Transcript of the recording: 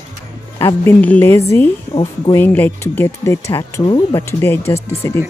I've been lazy of going like to get the tattoo, but today I just decided.